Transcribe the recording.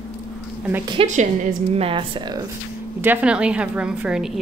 And the kitchen is massive. You definitely have room for an